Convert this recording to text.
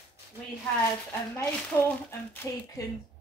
We have a maple and pecan.